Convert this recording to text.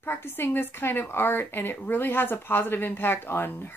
Practicing this kind of art, and it really has a positive impact on